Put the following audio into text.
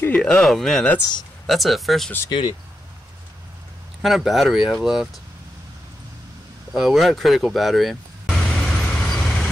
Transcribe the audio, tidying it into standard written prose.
Oh man, that's a first for Scooty. What kind of battery I have left? We're at critical battery.